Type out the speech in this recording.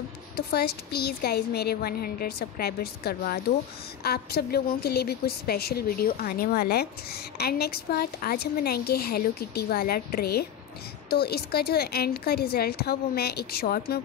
तो first please guys मेरे 100 subscribers करवा दो, आप सब लोगों के लिए भी कुछ स्पेशल वीडियो आने वाला है। एंड नेक्स्ट बात, आज हम बनाएंगे हेलो किटी वाला ट्रे। तो इसका जो एंड का रिज़ल्ट था वो मैं एक शॉर्ट में।